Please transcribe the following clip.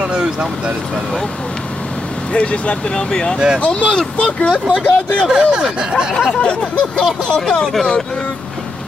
Don't know whose helmet that is, by the way. They just left it on me, huh? Yeah. Oh, motherfucker, that's my goddamn helmet! Oh, hell no, dude.